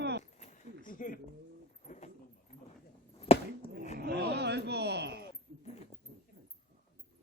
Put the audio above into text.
아이고.